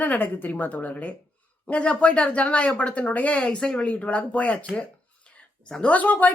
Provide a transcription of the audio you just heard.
நடக்குது தெரியுமா தோழர்களே? போயிட்டாரு ஜனநாயக படத்தினுடைய இசை வெளியீட்டு விழாக்கு போயாச்சு. சந்தோஷமா போயிட்டு.